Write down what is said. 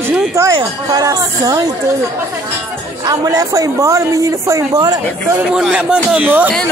Junto, olha, coração e tudo. A mulher foi embora, o menino foi embora, todo mundo me abandonou.